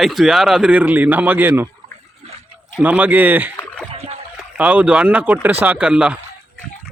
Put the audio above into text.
ಆಯಿತು, ಯಾರಾದರೂ ಇರಲಿ, ನಮಗೇನು, ನಮಗೆ ಹೌದು, ಅನ್ನ ಕೊಟ್ಟರೆ ಸಾಕಲ್ಲ.